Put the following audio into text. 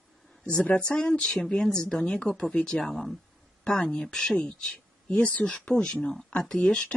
Zwracając się więc do niego powiedziałam: Panie, przyjdź, jest już późno, a ty jeszcze